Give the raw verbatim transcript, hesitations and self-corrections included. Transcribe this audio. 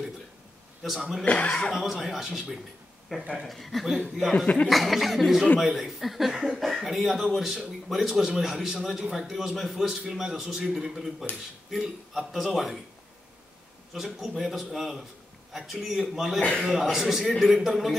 चरित्र आहे. त्या सामान्य माणसाचं नावच आहे आशिष बेंडे. म्हणजे based on my life. आणि आता वर्ष, बरेच वर्ष, म्हणजे हरिश्चंद्राची factory was my first film as associate director with Paresh till आत्ताचा वाळवी. सो असे खूप, म्हणजे आता ॲक्च्युली मला एक असोसिएट डिरेक्टर म्हणून.